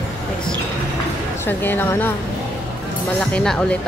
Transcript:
Next. So, ganyan ang ano, malaki na ulit.